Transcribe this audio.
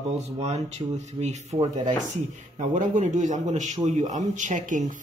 Bubbles 1, 2, 3, 4 that I see. Now what I'm going to do is I'm going to show you, I'm checking.